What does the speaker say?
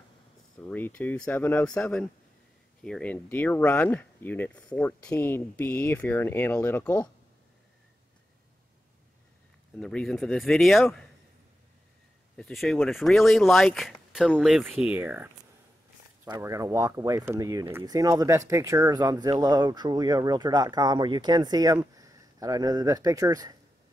32707 here in Deer Run, Unit 14B if you're an analytical. And the reason for this video is to show you what it's really like to live here. That's why we're going to walk away from the unit. You've seen all the best pictures on Zillow, Trulia, Realtor.com, where you can see them. How do I know the best pictures?